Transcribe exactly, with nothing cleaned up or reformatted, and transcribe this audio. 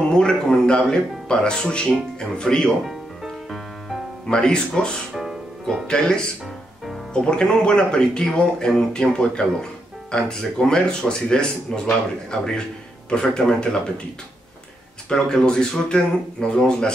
Muy recomendable para sushi en frío, mariscos, cócteles o, por qué no, un buen aperitivo en tiempo de calor. Antes de comer, su acidez nos va a abrir perfectamente el apetito. Espero que los disfruten. Nos vemos la